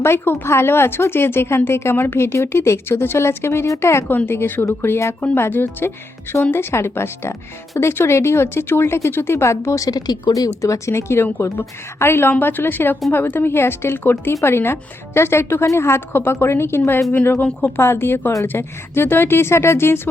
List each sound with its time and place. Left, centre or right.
0.0 s speech: left
5.2 s speech: left
10.6 s speech: left